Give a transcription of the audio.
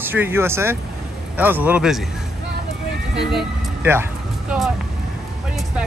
Street, USA. That was a little busy. Yeah. So, what do you expect?